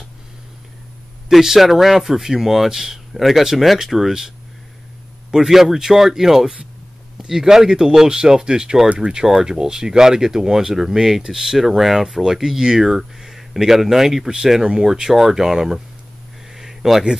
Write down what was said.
They sat around for a few months, and I got some extras. But if you have recharge, you know, if you got to get the low self-discharge rechargeables. You got to get the ones that are made to sit around for like a year, and they got a 90% or more charge on them. And like